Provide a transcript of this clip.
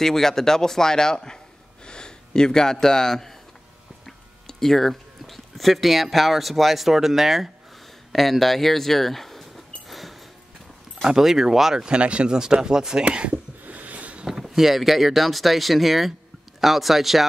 See, we got the double slide out. You've got your 50 amp power supply stored in there. And here's your, I believe your water connections and stuff. Let's see. Yeah, you've got your dump station here, outside shower.